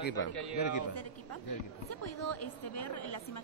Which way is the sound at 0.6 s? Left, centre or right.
Left.